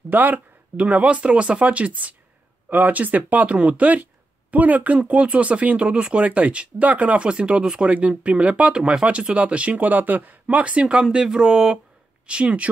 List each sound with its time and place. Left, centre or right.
0.1 s speech: right